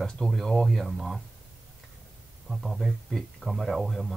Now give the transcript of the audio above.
Studio-ohjelmaa, vapaa web-kameraohjelmaa.